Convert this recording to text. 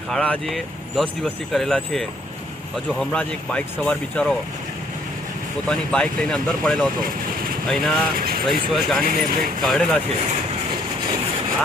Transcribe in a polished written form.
ખાડા આજે 10 દિવસથી કરેલા છે. હજુ હમણાં જ એક બાઇક સવાર બિચારો પોતાની બાઇક લઈને અંદર પડેલો હતો. અહીંના રહીશોએ જાણીને એમને કાઢેલા છે. આ.